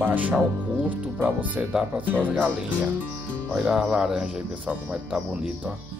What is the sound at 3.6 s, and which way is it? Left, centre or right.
Speech, centre.